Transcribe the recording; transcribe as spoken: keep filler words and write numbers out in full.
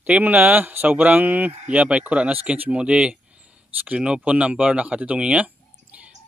Temna saubrang ia bike ko ra·na skenchimode screen-o phone number nakate dongenga.